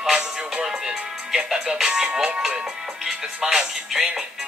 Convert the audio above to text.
Positive you're worth it. Get back up 'cause you won't quit. Keep the smile, keep dreaming.